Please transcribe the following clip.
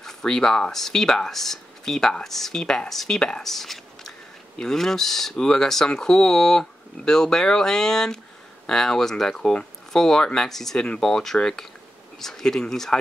Feebas, Feebas, Feebas, Feebas, Feebas. Illuminos. Ooh, I got something cool. Bibarel and... That wasn't that cool. Full art, Maxi's hidden ball trick. He's hiding.